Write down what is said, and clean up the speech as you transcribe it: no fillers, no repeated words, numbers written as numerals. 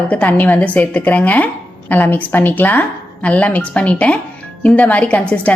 அளவுக்கு தண்ணி வந்து சேர்த்துக்கிறேங்க. நல்லா மிக்ஸ் பண்ணிக்கலாம். நல்லா மிக்ஸ் பண்ணிட்டேன். இந்த மாதிரி.